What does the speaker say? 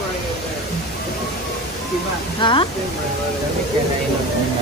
Ha?